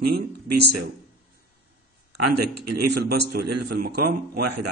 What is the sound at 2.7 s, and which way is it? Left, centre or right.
A man's voice, right.